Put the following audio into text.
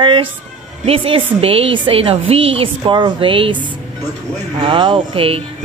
First, this is vase. Ayun, V is for vase. Ah, okay.